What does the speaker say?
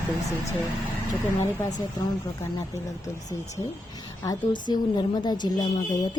તુલસી છે. જોકે મારી પાસે ત્રણ પ્રકારના તિલક તુલસી છે. આ તુલસી હું નર્મદા જિલ્લામાં ગઈ હતી.